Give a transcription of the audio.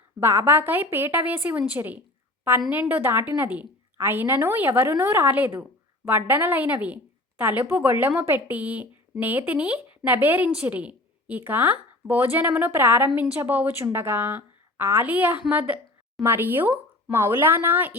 బాబాకై పీట వేసి ఉంచిరి. 12 దాటినది. అయినను ఎవరునూ రాలేదు. వడ్డనలైనవి. తలుపు గొళ్ళెము పెట్టి నేతిని నబేరించిరి. ఇక భోజనమును ప్రారంభించబోవుచుండగా ఆలీ అహ్మద్ మరియు మౌలానా.